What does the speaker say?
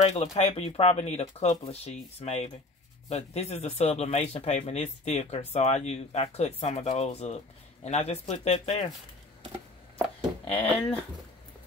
Regular paper, you probably need a couple of sheets maybe. But this is the sublimation paper and it's thicker, so I cut some of those up. And I just put that there. And